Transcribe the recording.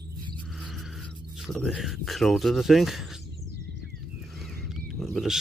It's a little bit crowded, I think. A little bit of